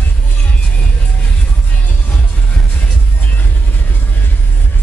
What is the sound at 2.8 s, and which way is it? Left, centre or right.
Music, left.